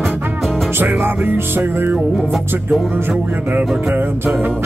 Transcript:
C'est la vie, say the old folks, it go to show you never can tell.